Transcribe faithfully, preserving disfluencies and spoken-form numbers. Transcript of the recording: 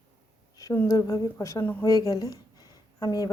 সুন্দরভাবে কষানো হয়ে গেলে আমি এবার।